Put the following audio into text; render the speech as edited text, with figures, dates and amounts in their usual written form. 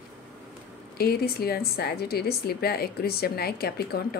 Aries, Leo and Sagittarius, Libra, Aquarius, Gemini, Capricorn,